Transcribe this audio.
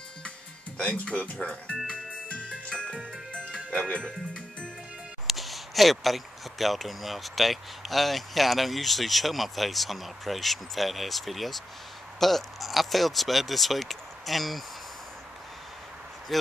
Things will turn around. Sometime. Have a good day. Hey everybody, hope y'all doing well today. Yeah, I don't usually show my face on the Operation Fat Ass videos, but I felt so bad this week and really